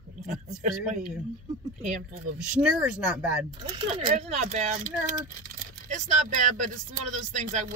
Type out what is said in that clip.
It's fruity. Handful of Shnurr is not bad. It's not bad. Shnurr. It's not bad, but it's one of those things I